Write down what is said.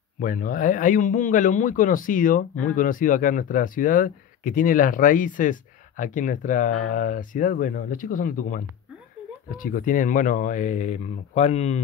Bueno, hay un bungalow muy conocido acá en nuestra ciudad, que tiene las raíces aquí en nuestra ciudad. Bueno, los chicos son de Tucumán. Los chicos tienen, bueno, Juan.